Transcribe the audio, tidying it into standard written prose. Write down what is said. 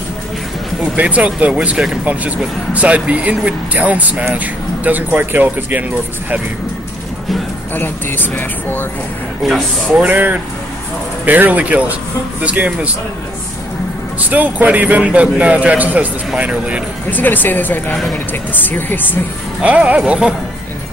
Ooh, baits out the whiz kick and punches with side B into a down smash. Doesn't quite kill because Ganondorf is heavy. I don't do Smash 4. Ooh, forward air barely kills. This game is still quite even, but Jackson has this minor lead. I'm just gonna say this right now. I'm not gonna take this seriously. I will.